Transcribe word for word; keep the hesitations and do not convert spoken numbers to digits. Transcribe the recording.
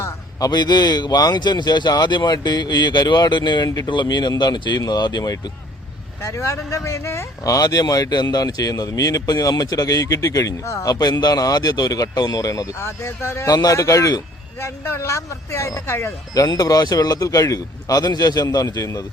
അപ്പൊ ഇത് വാങ്ങിച്ചതിന് ശേഷം ആദ്യമായിട്ട് ഈ കരുവാടിന് വേണ്ടിയിട്ടുള്ള മീൻ എന്താണ് ചെയ്യുന്നത് ആദ്യമായിട്ട്? കരുവാടിന്റെ മീന് ആദ്യമായിട്ട് എന്താണ് ചെയ്യുന്നത്? മീൻ ഇപ്പൊ അമ്മച്ചിയുടെ കയ്യിൽ കിട്ടിക്കഴിഞ്ഞു. അപ്പൊ എന്താണ് ആദ്യത്തെ ഒരു ഘട്ടം എന്ന് പറയുന്നത്? ആദ്യത്തെ ഒരു നന്നായിട്ട് കഴുകും. രണ്ട് വെള്ളം വൃത്തിയായിട്ട് കഴുകും. രണ്ട് പ്രാവശ്യം വെള്ളത്തിൽ കഴുകും. അതിനുശേഷം എന്താണ് ചെയ്യുന്നത്?